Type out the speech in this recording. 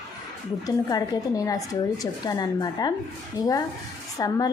గుర్తున్న కాడికైతే నేను ఆ స్టోరీ చెప్తానమాట. ఇక సమ్మర్.